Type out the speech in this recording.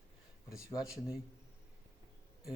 Присвячений.